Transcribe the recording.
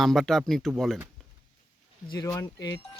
নাম্বারটা আপনি একটু বলেন। 018।